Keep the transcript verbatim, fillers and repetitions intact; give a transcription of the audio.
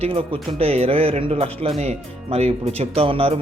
లో కూర్చుంటే ఇరవై రెండు లక్షలని మరి ఇప్పుడు చెప్తా ఉన్నారు.